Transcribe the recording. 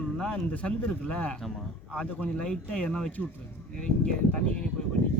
இந்த சந்து இருக்குல்ல, ஆமாம், அதை கொஞ்சம் லைட்டாக எதனா வச்சு விட்ரு. இங்கே தண்ணி கிண்ணி போய் போய்.